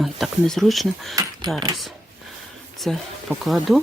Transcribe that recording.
Ой, так незручно. Зараз це покладу.